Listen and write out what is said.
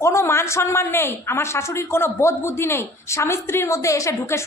কোনো মান সম্মান নেই, আমার শাশুড়ির কোনো বোধ বুদ্ধি নেই, স্বামী স্ত্রীর মধ্যে এসে ঢুকে।